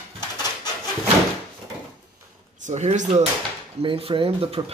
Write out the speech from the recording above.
So here's the main frame, the